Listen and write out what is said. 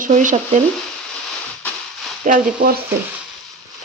সরিষার তেল, তেল দিয়ে পড়ছে।